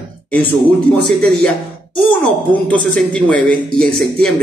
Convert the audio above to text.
En sus últimos 7 días, 1.69 y en septiembre.